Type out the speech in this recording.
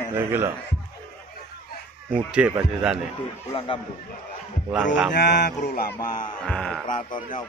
Iki lho. Mudik Pak ceritane. Pulang kampung. Pulang kampung. Krunya kru lama, Nah. operatornya.